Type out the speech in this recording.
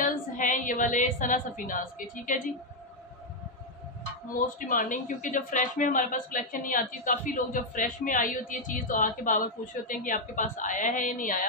हैं ये वाले सना सफीनाज के, ठीक है जी। मोस्ट डिमांडिंग, क्योंकि जब फ्रेश में हमारे पास कलेक्शन नहीं आती, काफ़ी लोग जब फ्रेश में आई होती है चीज़ तो आके बार बार पूछ रहे होते हैं कि आपके पास आया है या नहीं आया।